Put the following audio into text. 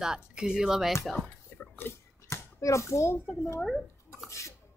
That because you love AFL. Yeah, probably. We got a ball stuck in the roof.